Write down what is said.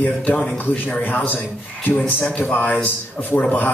Have done inclusionary housing to incentivize affordable housing.